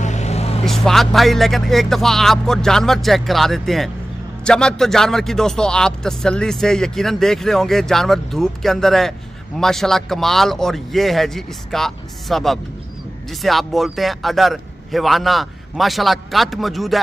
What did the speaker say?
इशफाक भाई, लेकिन एक दफ़ा आपको जानवर चेक करा देते हैं। चमक तो जानवर की दोस्तों आप तसल्ली से यकीनन देख रहे होंगे, जानवर धूप के अंदर है माशाल्लाह कमाल। और ये है जी इसका सबब, जिसे आप बोलते हैं अडर हेवाना, माशाल्लाह कट मौजूद है।